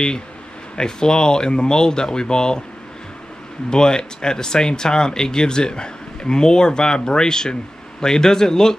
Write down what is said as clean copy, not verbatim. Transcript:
A flaw in the mold that we bought, but at the same time it gives it more vibration. Like, it doesn't look